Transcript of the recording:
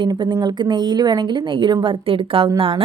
ഇനിയിപ്പോൾ നിങ്ങൾക്ക് നെയ്യിൽ വേണമെങ്കിൽ നെയ്യിലും വറുത്തെടുക്കാവുന്നതാണ്.